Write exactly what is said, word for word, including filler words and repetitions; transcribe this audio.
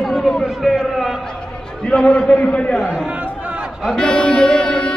Culo per terra i lavoratori italiani. Abbiamo un governo.